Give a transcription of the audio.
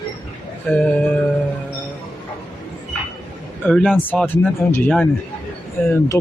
Öğlen saatinden önce yani.